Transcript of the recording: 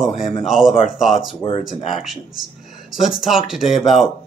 Him in all of our thoughts, words, and actions. So let's talk today about